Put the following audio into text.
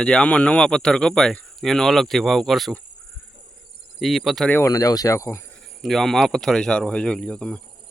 જે આમાં નવા પથ્થર કપાય એનો અલગથી ભાવ કરશું. એ પથ્થર એવો જ આવશે આખો. જો આમાં આ પથ્થર સારો છે, જોઈ લ્યો તમે.